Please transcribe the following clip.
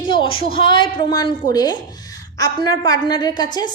অসহায় প্রমাণ করে আপনার পার্টনারের কাছে।